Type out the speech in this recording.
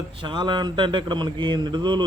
చాలా అంటే ఇక్కడ మనకి నిడదవోలు.